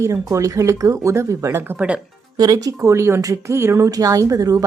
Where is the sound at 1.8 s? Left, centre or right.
Centre.